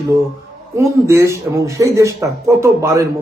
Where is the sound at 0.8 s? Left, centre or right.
Centre.